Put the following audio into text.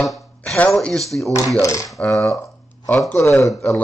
How is the audio? I've got a